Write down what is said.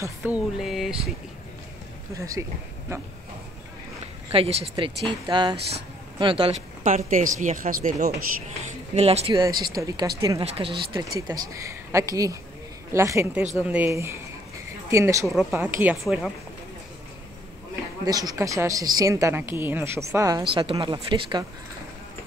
Azules y pues así, ¿no? Calles estrechitas. Bueno, todas las partes viejas de las ciudades históricas tienen las casas estrechitas. Aquí la gente es donde tiende su ropa, aquí afuera de sus casas, se sientan aquí en los sofás a tomar la fresca.